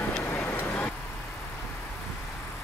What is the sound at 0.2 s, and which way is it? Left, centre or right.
Vehicle, left.